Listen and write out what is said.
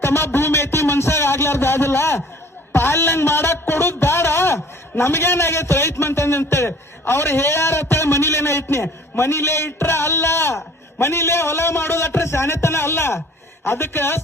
ತಮ್ಮ ಭೂಮಿ ಐತಿ, ಮನ್ಸಾಗ ಆಗ್ಲಾರ್ದ ಆದಿಲ್ಲ, ಪಾಲ್ನಂಗ್ ಮಾಡಕ್ ಕೊಡುದ್ ಬೇಡ, ನಮಗೇನಾಗೈತಿ ರೈತ ಮಂತಂದ ಅಂತೇಳಿ ಅವ್ರು ಹೇಳ್ಯಾರ ಅಂತೇಳಿ ಮನಿಲೇನ ಇಟ್ನಿ. ಮನಿಲೇ ಇಟ್ರ ಅಲ್ಲ, ಮನಿಲೇ ಹೊಲ ಮಾಡೋದಟ್ರ ಶಾಣೆತನ ಅಲ್ಲ. ಅದಕ್ಕ.